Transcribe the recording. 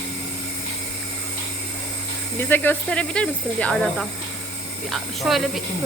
Bize gösterebilir misin bir arada? Şöyle bir.